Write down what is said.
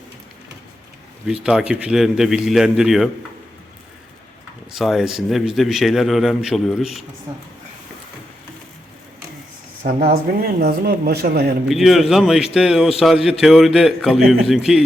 Biz takipçilerini de bilgilendiriyor. Sayesinde biz de bir şeyler öğrenmiş oluyoruz. Sen de az bilmiyorsun Nazım abi, maşallah yani. Biliyoruz ama işte o sadece teoride kalıyor bizimki.